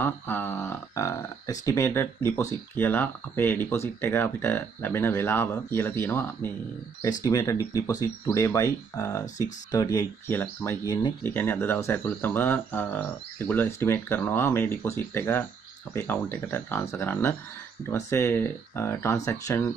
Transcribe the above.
estimated deposit කියලා අපේ deposit එක අපිට ලැබෙන වෙලාව කියලා තියෙනවා. මේ estimated deposit today by 6:38 කියලා තමයි කියන්නේ. ඒ කියන්නේ අද දවස ඇතුළතම ඒගොල්ලෝ එස්ටිමේට් කරනවා මේ ඩිපොසිට් එක අපේ account එකට ට්‍රාන්ස්ෆර් කරන්න. ඊට පස්සේ ට්‍රාන්සැක්ෂන්.